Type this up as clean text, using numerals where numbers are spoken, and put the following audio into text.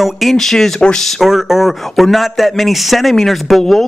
inches or not that many centimeters below